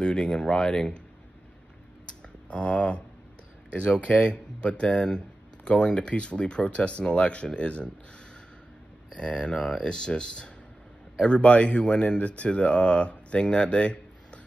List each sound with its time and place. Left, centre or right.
0.0 s speech: left
2.4 s speech: left
9.1 s speech: left
11.1 s a man's voice: left
11.8 s speech: left
12.2 s a man's voice: left